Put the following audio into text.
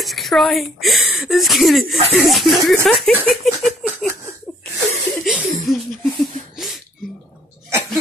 Is crying. This kid is crying.